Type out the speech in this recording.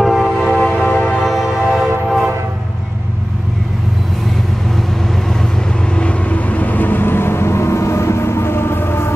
(no speech)